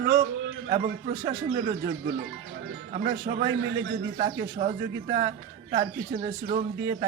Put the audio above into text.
লোক এবং প্রশাসনেরও যোগ্য লোক। আমরা সবাই মিলে যদি তাকে সহযোগিতা, তার পিছনে শ্রম দিয়ে।